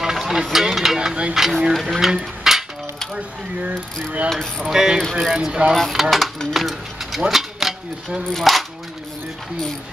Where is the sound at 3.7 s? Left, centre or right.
Right.